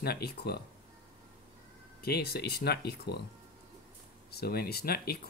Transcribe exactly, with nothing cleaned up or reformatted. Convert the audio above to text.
Not equal. Okay, so it's not equal. So when it's not equal,